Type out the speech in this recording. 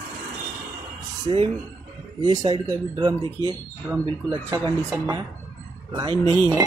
Same ये side का भी ड्रम देखिए, ड्रम बिल्कुल अच्छा कंडीशन में है, लाइन नहीं है।